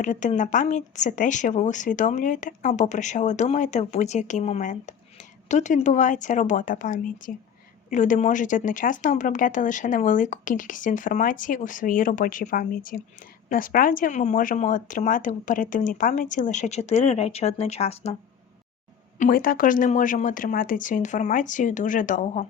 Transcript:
Оперативна пам'ять – це те, що ви усвідомлюєте або про що ви думаєте в будь-який момент. Тут відбувається робота пам'яті. Люди можуть одночасно обробляти лише невелику кількість інформації у своїй робочій пам'яті. Насправді, ми можемо тримати в оперативній пам'яті лише 4 речі одночасно. Ми також не можемо тримати цю інформацію дуже довго.